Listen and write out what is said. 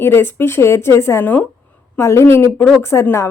ఈ recipe share చేశాను. మళ్ళీ నేను ఇప్పుడు ఒకసారి నా